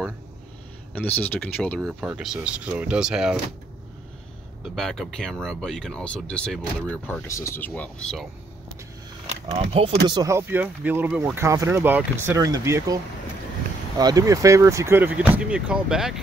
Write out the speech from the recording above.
And this is to control the rear park assist. So it does have the backup camera, but you can also disable the rear park assist as well. So hopefully this will help you be a little bit more confident about considering the vehicle. Do me a favor if you could just give me a call back.